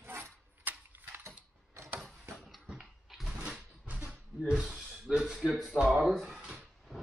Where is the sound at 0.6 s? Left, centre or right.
Right.